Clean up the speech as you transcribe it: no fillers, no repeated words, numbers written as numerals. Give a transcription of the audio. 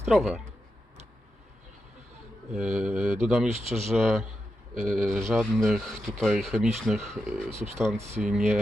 Zdrowe. Dodam jeszcze, że żadnych tutaj chemicznych substancji nie